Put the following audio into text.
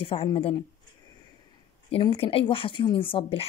الدفاع المدني، يعني ممكن أي واحد فيهم ينصاب.